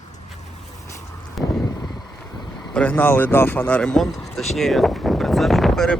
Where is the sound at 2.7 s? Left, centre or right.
Centre.